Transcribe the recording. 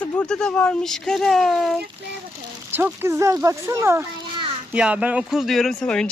Burada da varmış Karen. Çok güzel, baksana. Ya ben okul diyorum, sen oyuncak.